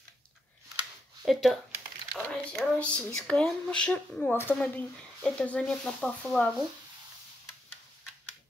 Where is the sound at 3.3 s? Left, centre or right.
Centre.